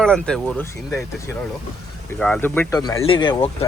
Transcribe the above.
ಅಂತೆ ಊರು ಹಿಂದೆ ಐತೆ ಶಿರೋಳು. ಈಗ ಅದು ಬಿಟ್ಟು ಒಂದು ಹಳ್ಳಿಗೆ ಹೋಗ್ತಾ.